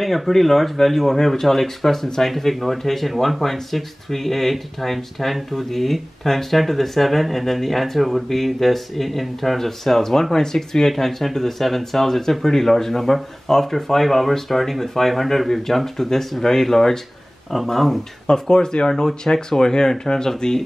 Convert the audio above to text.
A pretty large value over here, which I'll express in scientific notation, 1.638 times 10 to the 7, and then the answer would be this in terms of cells. 1.638 times 10 to the 7 cells. It's a pretty large number. After 5 hours, starting with 500, we've jumped to this very large amount. Of course, there are no checks over here in terms of the